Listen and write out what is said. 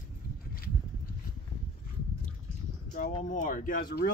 Try one more. You guys are really